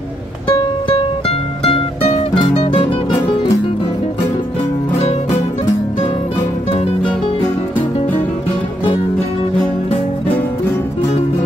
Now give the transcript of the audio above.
(no speech)